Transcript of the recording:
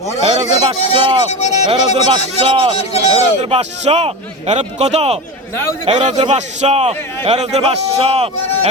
11,500, 11,500, 11,500, কত? 11,500, 11,500।